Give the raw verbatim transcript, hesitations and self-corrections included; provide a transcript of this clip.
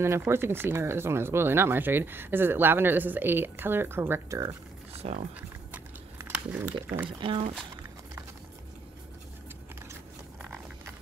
And then of course you can see here, this one is really not my shade. This is lavender. This is a color corrector. So you can get those out.